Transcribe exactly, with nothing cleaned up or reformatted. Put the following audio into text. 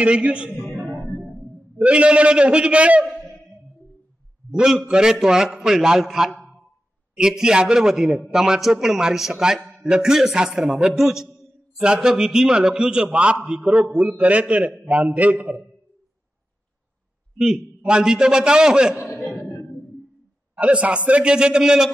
રહી ગયું છે. કોઈ ન મળે તો હું જ મળ્યો. ભૂલ કરે તો આંખ પણ લાલ થાય, એથી આગળ વધીને તમાચો પણ મારી શકાય. લખ્યું છે શાસ્ત્રમાં, બધું જ શ્રાદ્ધ વિધિમાં લખ્યું છે. બાપ દીકરો ભૂલ કરે તો એને બાંધે ખરો. બાંધી તો બતાવો હવે. હવે શાસ્ત્ર કે છે તમને.